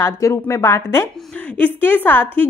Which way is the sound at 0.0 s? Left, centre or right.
Left.